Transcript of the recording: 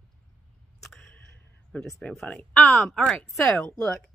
I'm just being funny. All right. So look,